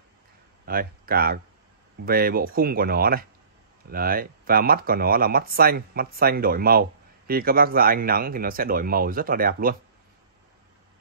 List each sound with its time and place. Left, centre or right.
0.7 s speech: right